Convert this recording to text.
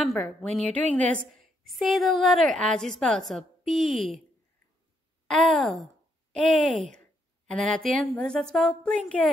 Remember, when you're doing this, say the letter as you spell it. So B, L, A, and then at the end, what does that spell? Blanket.